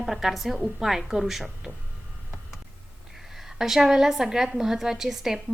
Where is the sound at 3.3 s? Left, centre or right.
Centre.